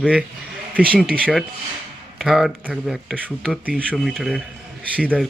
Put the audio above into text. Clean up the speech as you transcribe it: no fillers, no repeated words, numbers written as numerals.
Fishing T shirt, third থাকবে একটা সুতো 300 মিটারের সিদাইয়ের।